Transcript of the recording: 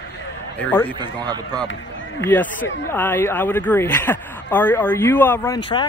Every defense gonna have a problem. Yes, I would agree. Are you running track?